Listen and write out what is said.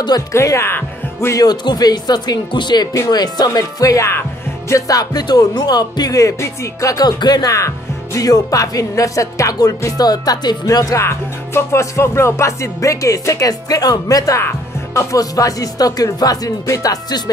Droite créa. Oui, yo trouvé sans string couché, plus loin 100 mètres fréa. Dieu ça plutôt nous empirer, petit craquant grenat. Di yo pas vin 9-7 cagoule, plus tentative meurtre. Fuck force, fuck blanc, pas si béké, séquestré en méta. En fausse vagiste, tant que le vasine péta sus.